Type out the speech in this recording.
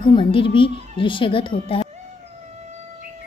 मंदिर भी दृश्यगत होता है।